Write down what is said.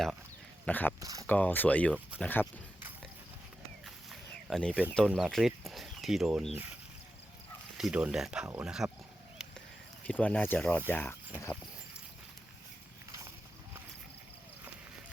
แล้ว นะครับ ก็สวยอยู่นะครับ อันนี้เป็นต้นมาดริดที่โดนแดดเผานะครับ คิดว่าน่าจะรอดยากนะครับ